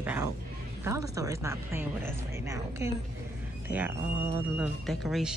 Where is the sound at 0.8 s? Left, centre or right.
Centre.